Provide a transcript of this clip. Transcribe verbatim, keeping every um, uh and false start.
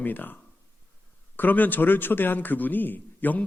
겁니다. 그러면 저를 초대한 그분이 영